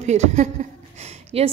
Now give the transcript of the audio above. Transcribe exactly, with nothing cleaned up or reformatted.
फिर। ये।